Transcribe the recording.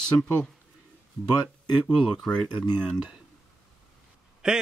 Simple, but it will look right in the end. Hey